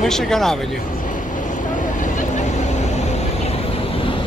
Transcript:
Michigan Avenue.